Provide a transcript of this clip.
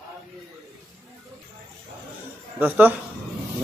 दोस्तों।